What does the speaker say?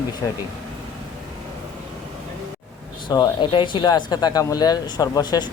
বিষয়টি। সো এটাই ছিল আজকে তাকামুলের সর্বশেষ।